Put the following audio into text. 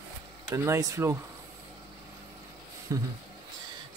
A nice flow.